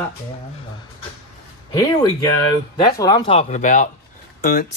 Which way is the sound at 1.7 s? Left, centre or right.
Centre.